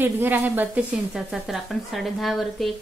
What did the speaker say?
Seat घेर आहे 32 इंचाचा, तर आपण 10.5 वरती एक.